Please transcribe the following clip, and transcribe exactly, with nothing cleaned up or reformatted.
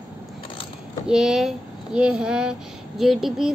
ये ये है J T P.